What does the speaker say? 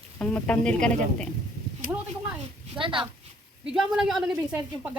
Ang mag-thumbnail ka na dyan, te. Bunutin ko nga eh. Saan daw? Bigyan mo lang yung ano ni Vincent, yung pag.